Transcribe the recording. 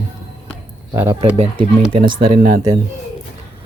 Para preventive maintenance na rin natin.